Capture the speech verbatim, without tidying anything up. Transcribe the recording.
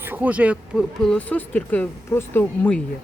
Схоже, як пи- пилосос, тільки просто миє.